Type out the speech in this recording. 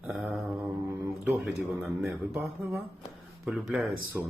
В догляді вона не вибаглива, полюбляє сон.